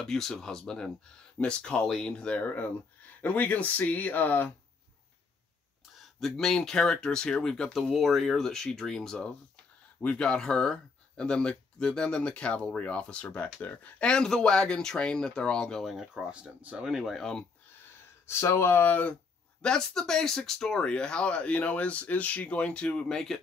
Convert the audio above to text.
Abusive husband and Miss Colleen there. And we can see the main characters here. We've got the warrior that she dreams of. We've got her, and then the cavalry officer back there, and the wagon train that they're all going across in. So anyway, that's the basic story. How, you know, is she going to make it